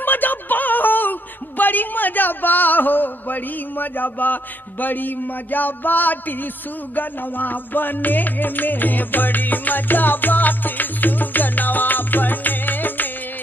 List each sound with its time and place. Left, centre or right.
0.0 s music: left
1.6 s a man's voice: left
7.0 s music: left